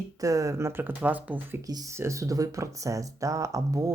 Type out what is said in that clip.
Наприклад, у вас був якийсь судовий процес, да, або